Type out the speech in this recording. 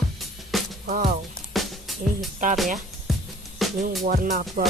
Wow, ini hitam ya. Ini warna abu.